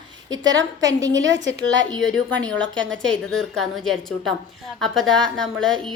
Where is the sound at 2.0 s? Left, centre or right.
Centre.